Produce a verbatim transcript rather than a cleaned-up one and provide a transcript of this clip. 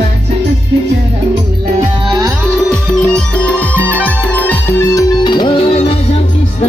ओ।